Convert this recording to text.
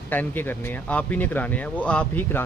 10K करने हैं, आप ही ने कराने हैं, वो आप ही करा।